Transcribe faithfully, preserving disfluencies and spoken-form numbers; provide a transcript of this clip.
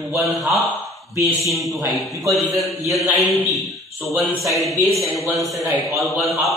One half base into height, because it is here ninety, so one side base and one side height, or one half.